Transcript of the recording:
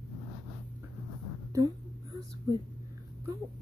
Don't mess with, don't.